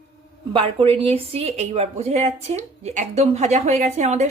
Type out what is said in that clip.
বার করে নিয়ে এসেছি। এইবার বোঝা যাচ্ছে যে একদম ভাজা হয়ে গেছে আমাদের।